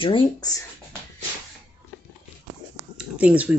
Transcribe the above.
Drinks, things we